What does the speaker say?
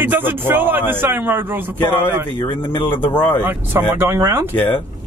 It doesn't feel like the same road rules apply. Get over, you're in the middle of the road. So am I going round? Yeah.